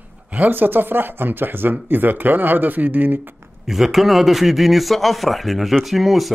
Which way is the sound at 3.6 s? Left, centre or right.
Centre.